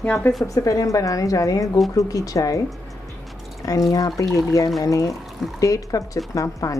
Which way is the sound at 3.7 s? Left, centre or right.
Left.